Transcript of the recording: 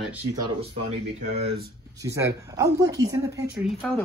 She thought it was funny because she said, oh, look, he's in the picture. He photo.